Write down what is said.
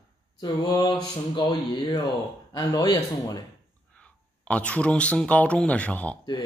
这是我升高一的时候，俺姥爷送我的。啊，初中升高中的时候。对。